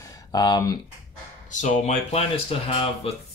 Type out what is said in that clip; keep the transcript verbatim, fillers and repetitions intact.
Um, so my plan is to have a